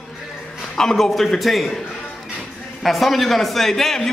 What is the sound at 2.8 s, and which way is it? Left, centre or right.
A man's voice, centre.